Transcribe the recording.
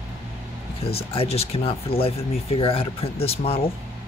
Because I just cannot for the life of me figure out how to print this model.